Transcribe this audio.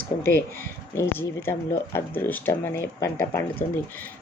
చేసుకుంటే నీ జీవితంలో అదృష్టం అనే పంట పండుతుంది.